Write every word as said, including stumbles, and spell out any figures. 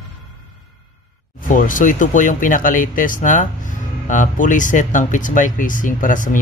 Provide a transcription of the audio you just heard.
four. So ito po yung pinaka-latest na uh, pulley set ng Pitch Bike Racing para sa